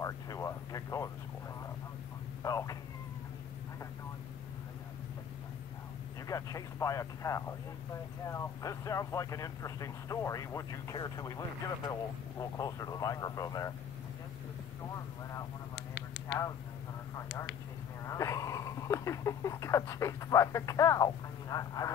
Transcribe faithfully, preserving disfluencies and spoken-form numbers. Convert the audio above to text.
To uh, get going this morning. Oh, okay. You got chased by a cow. Chased by a cow. This sounds like an interesting story. Would you care to elude? Get up there a little, little closer to the microphone there. I guess the storm let out one of our neighbor's cows and it was in our front yard and chased me around. You got chased by a cow. I mean, I, I